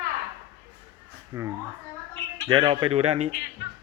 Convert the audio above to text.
เดี๋ยวเราไปดูด้านนี้